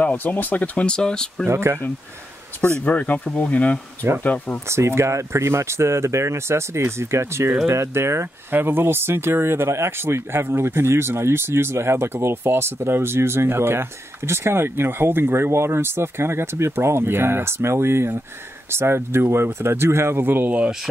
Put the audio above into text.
It's almost like a twin size, pretty much. And it's pretty, very comfortable, you know. It's worked out for So you've got pretty much the bare necessities. You've got your bed there. I have a little sink area that I actually haven't really been using. I used to use it. I had like a little faucet that I was using, but it just kind of, you know, holding gray water and stuff kind of got to be a problem. It kind of got smelly, and decided to do away with it. I do have a little